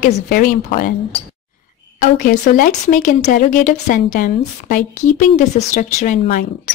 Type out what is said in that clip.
Is very important. Okay, so let's make interrogative sentence by keeping this structure in mind.